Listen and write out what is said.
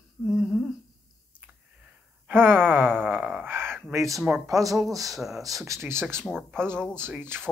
Made some more puzzles, 66 more puzzles, each